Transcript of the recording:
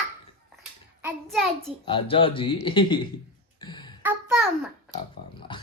ಅಜ್ಜ ಅಜ್ಜಿ. ಅಜ್ಜ ಅಜ್ಜಿ. ಅಪ್ಪ ಅಮ್ಮ. ಅಪ್ಪ ಅಮ್ಮ.